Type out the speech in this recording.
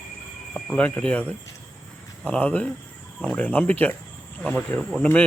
அப்படிலாம் கிடையாது. அதாவது நம்முடைய நம்பிக்கை, நமக்கு ஒன்றுமே.